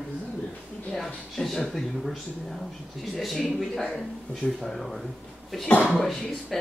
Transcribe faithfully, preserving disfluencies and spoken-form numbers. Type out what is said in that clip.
Yeah. She's at the university now? She teaches She's, she retired, Oh, she retired already? but she, boy, she spent.